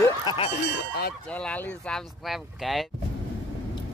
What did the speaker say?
Aja lali subscribe, guys.